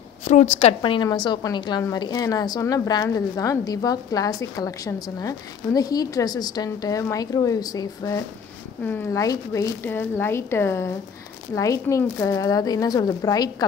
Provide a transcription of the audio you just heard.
Fruits cut பண்ணி நம்ம serve பண்ணிக்கலாம். அந்த மாதிரி நான் சொன்ன பிராண்ட் இதுதான், திவா கிளாசிக் கலெக்ஷன்ஸ்னு. இது வந்து heat resistant, microwave safe, light weight, லைட்னிங்க்கு, அதாவது என்ன சொல்கிறது, பிரைட்.